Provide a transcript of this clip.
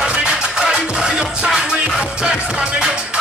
Nigga. How you gonna be on top lane no facts, my nigga?